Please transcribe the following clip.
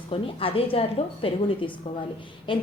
అదే జార్లో పెరుగుని తీసుకోవాలి.